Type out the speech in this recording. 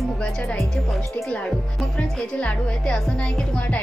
मुगाच्या डाळीचे पौष्टिक लाडू. मग फ्रेंड्स, हे जे लाडू आहे ते असं नाही की तुम्हाला.